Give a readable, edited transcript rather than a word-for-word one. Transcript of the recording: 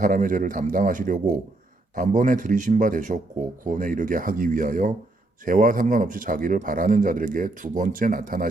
사람의 죄를 담당하시려고 단번에 드리신 바 되셨고 구원에 이르게 하기 위하여 죄와 상관없이 자기를 바라는 자들에게 두 번째.